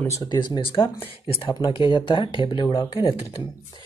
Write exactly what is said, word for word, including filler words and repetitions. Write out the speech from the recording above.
उन्नीस सौ तीस में इसका स्थापना किया जाता है ठेबले उड़ाव के नेतृत्व में।